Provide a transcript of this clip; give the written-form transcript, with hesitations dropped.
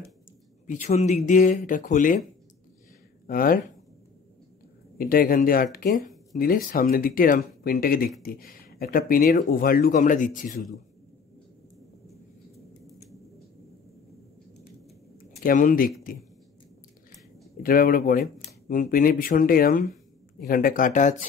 পিছন দিক দিয়ে এটা খোলে আর এটা এখান দিয়ে আটকে দিলে সামনের দিকটা এরম পেনটাকে দেখতে। একটা পেনের ওভারলুক আমরা দিচ্ছি শুধু, কেমন দেখতে এটার ব্যাপারে পরে। এবং পেনের পিছনটা এরম এখানটা কাটা আছে।